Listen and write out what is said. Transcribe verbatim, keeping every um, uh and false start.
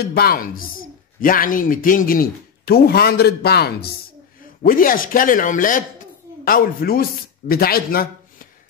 Pounds يعني ميتين جنيه، ميتين pounds. ودي اشكال العملات أو الفلوس بتاعتنا.